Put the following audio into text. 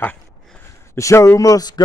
The show must go.